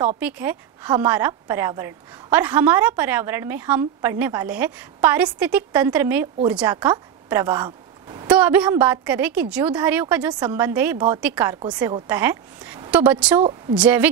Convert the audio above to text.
Topic है हमारा पर्यावरण, और हमारा पर्यावरण में हम पढ़ने वाले हैं पारिस्थितिक तंत्र में ऊर्जा का प्रवाह। तो अभी हम बात कर रहे हैं कि जीवधारियों का जो संबंध है ये भौतिक कारकों से होता है। तो बच्चों, जैविक